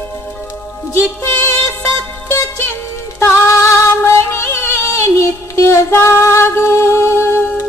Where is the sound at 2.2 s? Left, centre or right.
Left.